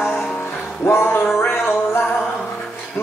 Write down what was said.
Wandering along.